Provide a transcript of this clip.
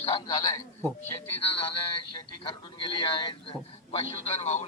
नुकसान झालंय, शेतीचं झालंय, शेती खरडून गेली आहे, पशुधन वाहून.